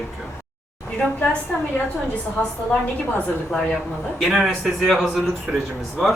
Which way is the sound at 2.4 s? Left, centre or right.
Left.